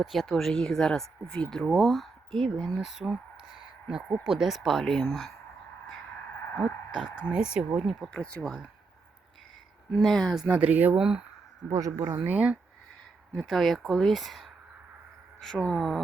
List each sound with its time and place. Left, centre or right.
0.0 s speech: centre
7.3 s speech: centre
8.1 s speech: left
9.9 s speech: centre
10.5 s speech: right
10.9 s speech: centre
11.7 s speech: right
12.2 s speech: right
13.5 s speech: centre
15.5 s speech: centre